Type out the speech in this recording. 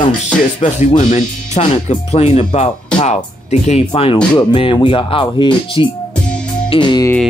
Dumb shit, especially women, trying to complain about how they can't find no good man. We are out here cheating.